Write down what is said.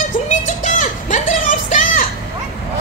국민주권 만들어 갑시다!